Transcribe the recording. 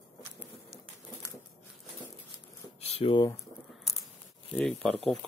Все. И парковка.